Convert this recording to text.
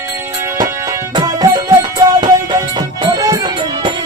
நடந்த கதைகள் தொடரும்.